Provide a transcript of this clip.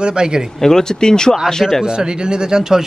করে পাইকারি। এগুলো হচ্ছে 380 টাকা। খুচরা রিটেল নিতে চান 600।